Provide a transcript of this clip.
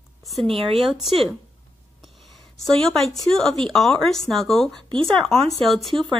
Scenario 2. So you'll buy 2 of the AllEarth Snuggle. These are on sale 2 for